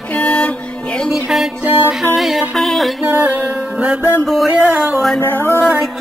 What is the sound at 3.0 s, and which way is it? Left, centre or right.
Music, right.